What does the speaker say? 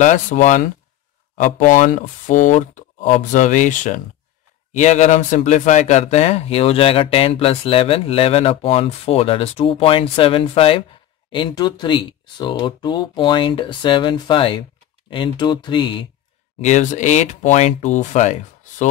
Plus 1 upon fourth observation. ये अगर हम सिंप्लीफाई करते हैं ये हो जाएगा 10 plus 11, 11 upon 4, that is 2.75 into 3. So 2.75 into 3 gives 8.25. So